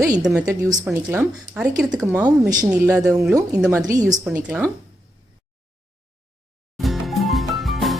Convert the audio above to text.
இந்த method use பண்ணிக்கலாம். அரைக்கிறதுக்கு மாவு மிஷின் இல்லாதவங்களும் இந்த மாதிரி யூஸ் பண்ணிக்கலாம்.